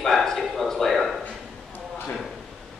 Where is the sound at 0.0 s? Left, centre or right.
Centre.